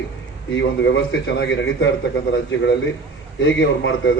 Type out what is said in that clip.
ಈ ಒಂದು ವ್ಯವಸ್ಥೆ ಚೆನ್ನಾಗಿ ನಡೀತಾ ಇರ್ತಕ್ಕಂಥ ರಾಜ್ಯಗಳಲ್ಲಿ ಹೇಗೆ ಅವ್ರು ಮಾಡ್ತಾ ಇದ್ದಾರೆ.